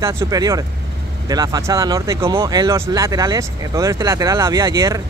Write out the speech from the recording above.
Superior de la fachada norte como en los laterales. En todo este lateral había ayer.